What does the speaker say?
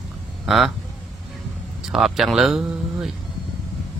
ฮะ ชอบจังเลย